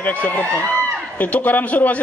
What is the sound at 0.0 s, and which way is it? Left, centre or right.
A man's voice, left.